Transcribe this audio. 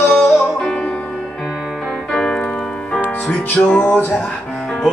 Sweet Georgia.